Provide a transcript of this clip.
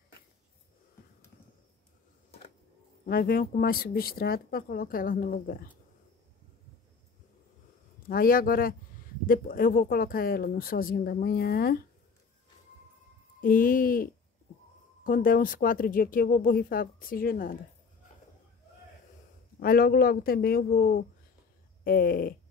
Aí venho com mais substrato para colocar elas no lugar. Aí agora, depois, eu vou colocar ela no solzinho da manhã. E quando der uns 4 dias aqui, eu vou borrifar água oxigenada. Aí logo, logo também eu vou